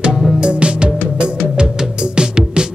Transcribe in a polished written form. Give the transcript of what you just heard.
(no speech)